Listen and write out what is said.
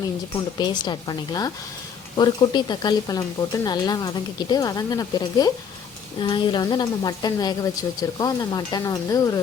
இஞ்சி பூண்டு paste add பண்ணிக்கலாம். ஒரு குட்டி தக்காளி பழம் போட்டு நல்லா வதங்கிக்கிட்டு, வதங்கின பிறகு இதில் வந்து நம்ம மட்டன் வேக வச்சு வச்சுருக்கோம். அந்த மட்டனை வந்து ஒரு